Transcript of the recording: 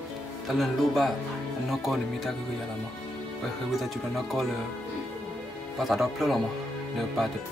တလန်လိုဘာနောကောနေမီတာကရလာမဘဟဝတချူနောကောလေပါတာတော့ဖလမလေပါတ။